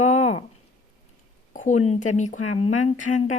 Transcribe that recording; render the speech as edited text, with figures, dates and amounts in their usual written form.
ก็คุณจะมีความมั่งคั่งร่